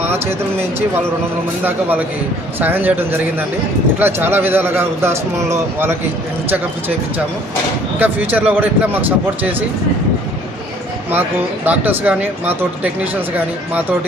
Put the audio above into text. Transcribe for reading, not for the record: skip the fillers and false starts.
మా చేతుల మించి వాళ్ళు 200 మంది దాకా వాళ్ళకి సహాయం చేయడం జరిగిందండి. ఇట్లా చాలా విధాలుగా వృద్ధాశ్రమంలో వాళ్ళకి హెల్త్ చెకప్ చేయించాము. ఇంకా ఫ్యూచర్లో కూడా ఇట్లా మాకు సపోర్ట్ చేసి మాకు డాక్టర్స్ కానీ, మాతోటి టెక్నీషియన్స్ కానీ, మాతోటి.